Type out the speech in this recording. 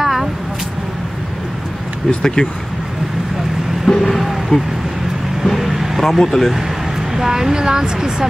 Да. Из таких работали. Да, Миланский собор.